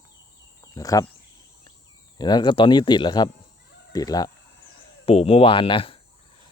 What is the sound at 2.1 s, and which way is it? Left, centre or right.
Speech, centre.